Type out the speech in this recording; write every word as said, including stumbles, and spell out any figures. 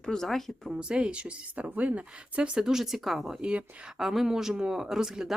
Про захід, про музеї, щось старовинне. Це все дуже цікаво. І ми можемо розглядати.